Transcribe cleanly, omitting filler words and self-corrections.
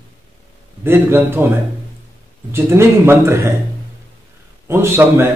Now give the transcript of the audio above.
वेद ग्रंथों में जितने भी मंत्र हैं उन सब में।